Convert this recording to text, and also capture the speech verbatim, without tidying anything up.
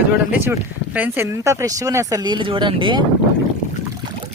చూడండి చూ ఫ్రెండ్స్, ఎంత ఫ్రెష్గా ఉన్నాయి అసలు నీళ్ళు చూడండి.